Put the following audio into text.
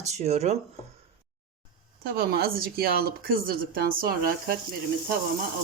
Açıyorum. Tavamı azıcık yağ alıp kızdırdıktan sonra katmerimi tavama